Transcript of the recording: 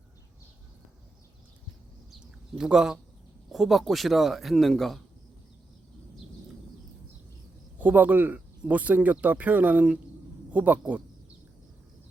누가 호박꽃이라 했는가? 호박을 못생겼다 표현하는 호박꽃.